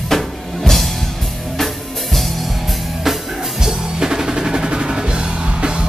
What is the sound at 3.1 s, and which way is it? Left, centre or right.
Music, centre.